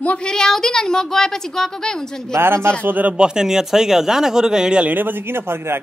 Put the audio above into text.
म फेरि आउँदिनँ नि, म गएपछि गएको गै हुन्छ नि। बारम्बार सोधेर बस्ने नियत छै क्या? जान खुरुको हिँडिहाल, हिँडेपछि किन फर्किरहेको?